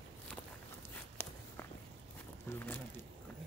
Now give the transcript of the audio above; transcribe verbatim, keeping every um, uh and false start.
Belum nanti.